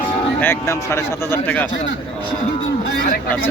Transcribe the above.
একদম 7,500 টাকা। আচ্ছা।